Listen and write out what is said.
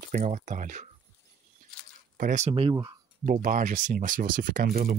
Pegar o atalho. Parece meio bobagem assim, mas se você ficar andando